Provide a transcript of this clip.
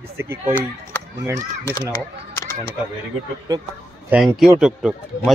जिससे कि कोई मोमेंट मिस ना हो। मैंने कहा very good tuk tuk, thank you tuk tuk.